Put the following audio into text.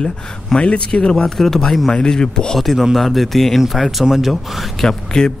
Mileage की अगर बात करें तो भाई माइलेज भी बहुत ही दमदार देती है। इनफैक्ट समझ जाओ कि आपके